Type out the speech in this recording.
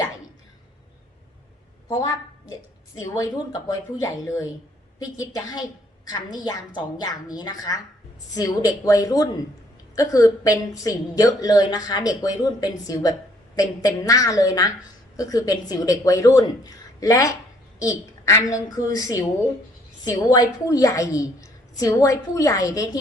เพราะว่า สิววัยรุ่นกับวัยผู้ใหญ่เลย พี่จิ๊บจะให้คำนิยามสองอย่างนี้นะคะ สิวเด็กวัยรุ่นก็คือเป็นสิวเยอะเลยนะคะ เด็กวัยรุ่นเป็นสิวแบบเต็มเต็มหน้าเลยนะ ก็คือเป็นสิวเด็กวัยรุ่น และอีกอันหนึ่งคือสิววัยผู้ใหญ่ สิววัยผู้ใหญ่ในที่